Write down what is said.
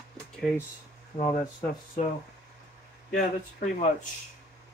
The case and all that stuff. So yeah, that's pretty much.